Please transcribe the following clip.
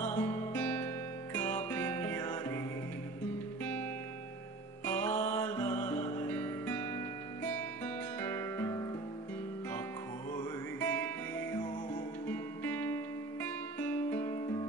Kapinyaring alay, ako'y iyo.